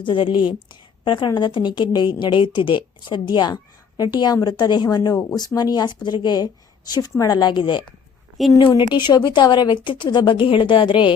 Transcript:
ನೇತೃತ್ವದಲ್ಲಿ ಪ್ರಕರಣದ ತನಿಖೆ ನಡೆಯುತ್ತಿದೆ. ಸದ್ಯ ನಟಿಯ ಮೃತದೇಹವನ್ನು ಉಸ್ಮಾನಿಯಾ ಆಸ್ಪತ್ರೆಗೆ ಶಿಫ್ಟ್ ಮಾಡಲಾಗಿದೆ. ಇನ್ನು ನಟಿ ಶೋಭಿತಾ ಅವರ ವ್ಯಕ್ತಿತ್ವದ ಬಗ್ಗೆ ಹೇಳುವುದಾದರೆ.